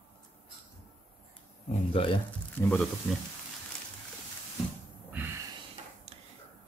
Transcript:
Enggak ya, ini buat tutupnya.